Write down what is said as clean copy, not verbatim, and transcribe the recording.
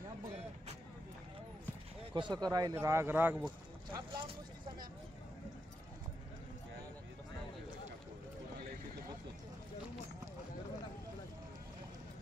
कसं करायला राग राग बघ.